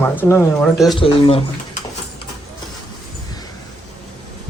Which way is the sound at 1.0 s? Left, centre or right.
Centre.